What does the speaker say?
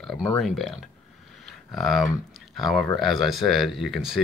Marine band. However, as I said, you can see